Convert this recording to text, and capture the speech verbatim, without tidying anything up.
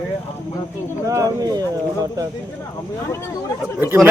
আমি হঠাৎ। কি?